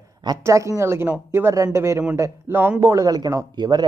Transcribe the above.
Attacking കളിക്കണോ? ഇവർ രണ്ടുപേരുമുണ്ട്. Long ball കളിക്കണോ? ഇവർ.